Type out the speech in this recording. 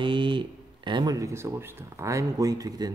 I am을 이렇게 써봅시다. I'm going to 이렇게.